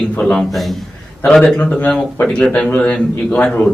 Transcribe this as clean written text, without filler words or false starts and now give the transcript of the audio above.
For long time. తర్వాత ఎట్లుంటుంది ma'am, ఒక పర్టికులర్ టైంలో you want.